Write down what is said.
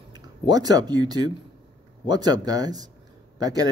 What's up, YouTube? What's up, guys? Back at